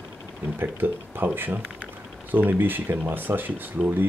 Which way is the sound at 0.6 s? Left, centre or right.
Right.